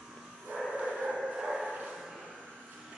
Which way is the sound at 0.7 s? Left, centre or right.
Centre.